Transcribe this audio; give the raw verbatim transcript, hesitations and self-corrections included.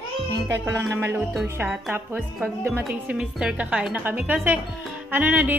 Hintay ko lang na maluto siya. Tapos, pag dumating si Mister, kakain na kami. Kasi, ano na dito,